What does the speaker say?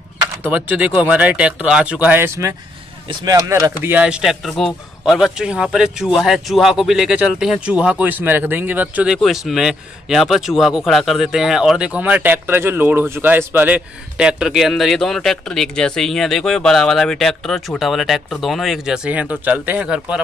तो बच्चों देखो हमारा ये ट्रैक्टर आ चुका है, इसमें हमने रख दिया है इस ट्रैक्टर को। और बच्चों यहाँ पर एक चूहा है, चूहा को भी लेके चलते हैं, चूहा को इसमें रख देंगे। बच्चों देखो इसमें यहाँ पर चूहा को खड़ा कर देते हैं। और देखो हमारा ट्रैक्टर है जो लोड हो चुका है इस वाले ट्रैक्टर के अंदर। ये दोनों ट्रैक्टर एक जैसे ही हैं। देखो ये बड़ा वाला भी ट्रैक्टर और छोटा वाला ट्रैक्टर दोनों एक जैसे हैं। तो चलते हैं घर पर।